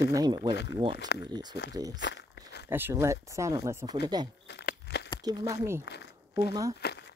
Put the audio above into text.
Name it whatever you want to. It is what it is. That's your Saturn lesson for today. Given by me. Who am I?